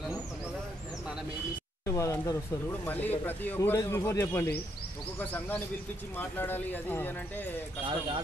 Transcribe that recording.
వాళ్ళందరూ వస్తారు. ఇప్పుడు మళ్ళీ ప్రతి 2 డేస్ బిఫోర్ చెప్పండి. ఒక్కొక్క సంఘాన్ని పిలిపించి మాట్లాడాలి అది ఇది అని అంటే కష్టం.